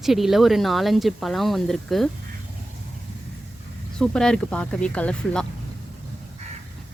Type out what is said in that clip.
செடியில் ஒரு 4-5 பழம் வந்திருக்கு. சூப்பராக இருக்குது பார்க்கவே, கலர்ஃபுல்லாக.